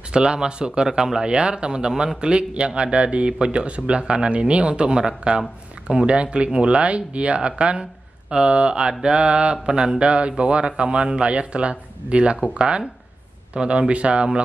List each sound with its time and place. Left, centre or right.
0.1 s a man's voice: centre